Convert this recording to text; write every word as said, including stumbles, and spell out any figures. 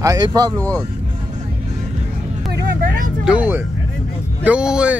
I, it probably was. We doing burnouts or what? Do it. Do it.